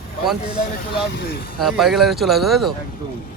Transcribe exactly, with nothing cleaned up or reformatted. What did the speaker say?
পঞ্চাশ চলে আসবে। হ্যাঁ, পাইকারি লাগে চলে আসবে, তাই তো? একদম।